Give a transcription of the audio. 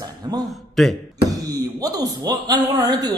真的吗？对。咦，我都说俺老丈人对。